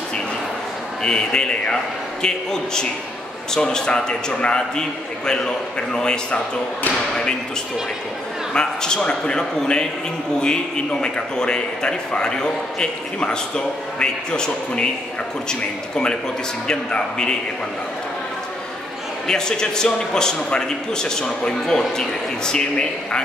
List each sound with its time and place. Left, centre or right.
1.0 s a man's voice: centre
8.5 s a man's voice: centre
16.6 s a man's voice: centre
19.2 s a man's voice: centre